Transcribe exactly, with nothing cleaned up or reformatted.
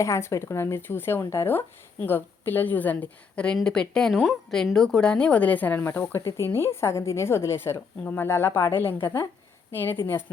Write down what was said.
Hands పెట్టుకున్నాను, మీరు చూసే ఉంటారు. ఇంకో పిల్లలు చూసండి, రెండు పెట్టాను, రెండు కూడానే వదిలేశాను అనమాట. ఒకటి తిని సగం తినేసి వదిలేశారు. ఇంకో మళ్ళీ అలా పాడేయలేం కదా, నేనే తినేస్తున్నాను.